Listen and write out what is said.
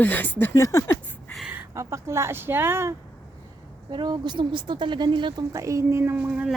Dulas-dulas. Mapakla siya. Pero gustong-gusto talaga nila itong kainin ng mga.